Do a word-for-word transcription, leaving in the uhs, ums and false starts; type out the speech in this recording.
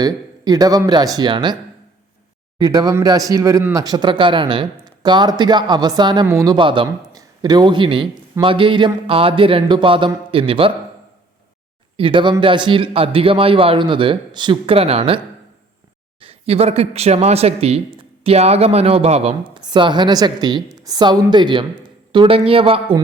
ഇടവം രാശിയാണ്. ഇടവം രാശിയിൽ വരുന്ന നക്ഷത്രക്കാരാണ് കാർത്തിക അവസാന മൂന്ന് പാദം, രോഹിണി, മകയിരം ആദ്യ രണ്ടു പാദം എന്നിവർ. ഇടവം രാശിയിൽ അധികമായി വാഴുന്നത് ശുക്രനാണ്. ഇവർക്ക് ക്ഷമാശക്തി, ത്യാഗമനോഭാവം, സഹനശക്തി, സൗന്ദര്യം തുടങ്ങിയവ.